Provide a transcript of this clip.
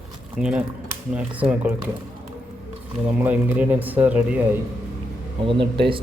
ഇങ്ങനെ മാക്സിമം കുഴയ്ക്കുക. അപ്പോൾ നമ്മളെ ഇൻഗ്രീഡിയൻസ് റെഡിയായി. നമുക്കൊന്ന് ടേസ്റ്റ്.